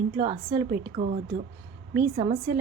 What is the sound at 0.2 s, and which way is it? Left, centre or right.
A woman's voice, centre.